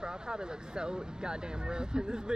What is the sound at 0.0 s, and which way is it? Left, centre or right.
Speech, right.